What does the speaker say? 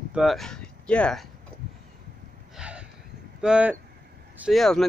But yeah. But so yeah, I was meant